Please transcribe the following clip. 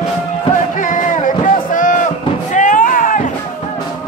C'est qui les casseurs? C'est eux.